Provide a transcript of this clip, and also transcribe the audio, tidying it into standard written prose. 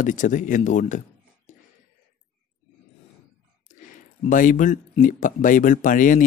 സാധിച്ചത് എന്തുകൊണ്ട്? ബൈബിൾ പഴയ